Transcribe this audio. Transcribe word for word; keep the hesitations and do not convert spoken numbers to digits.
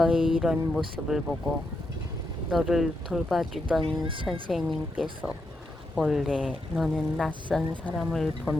너의 이런 모습을 보고 너를 돌봐주던 선생님께서 원래 너는 낯선 사람을 보면.